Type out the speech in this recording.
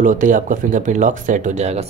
होते ही आपका fingerprint lock set हो जाएगा।